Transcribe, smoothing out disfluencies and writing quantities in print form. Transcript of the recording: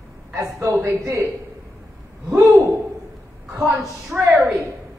As though they did. Who, contrary